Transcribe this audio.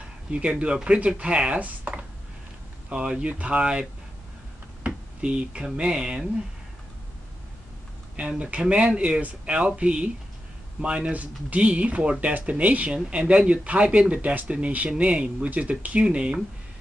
You can do a printer test. You type the command, and the command is LP minus D for destination, and then you type in the destination name, which is the queue name.